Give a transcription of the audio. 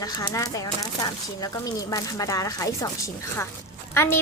นะคะ หน้าแบวนะ3ชิ้น แล้วก็mini bun ธรรมดานะคะ อีก 2 ชิ้นค่ะ อันนี้